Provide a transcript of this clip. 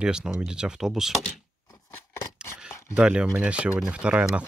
Интересно увидеть автобус. Далее у меня сегодня вторая находка.